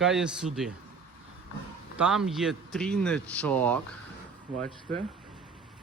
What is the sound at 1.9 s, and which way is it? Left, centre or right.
Speech, centre.